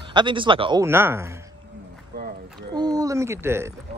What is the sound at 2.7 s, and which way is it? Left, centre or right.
Speech, centre.